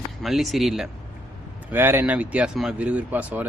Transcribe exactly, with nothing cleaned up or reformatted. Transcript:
மல்லி சீரியலில் வேறு என்ன வித்தியாசமாக விறுவிறுப்பாக சுவாரஸ்யமாக.